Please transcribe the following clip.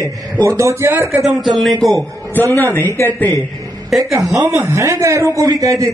और दो चार कदम चलने को चलना नहीं कहते। एक हम हैं गैरों को भी कह देते।